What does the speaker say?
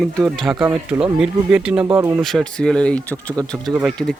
কিন্তু Dhaka metro Mirpur BRT number 59 সিরিয়ালের এই চকচকে ঝকঝকে বাইকটি।